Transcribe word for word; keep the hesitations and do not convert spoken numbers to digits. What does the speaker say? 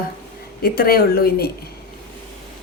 ഇത്രയേ ഉള്ളൂ ഇനി.